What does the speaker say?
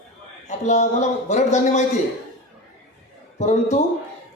आपला मला भरडधान्य माहिती आहे, परंतु.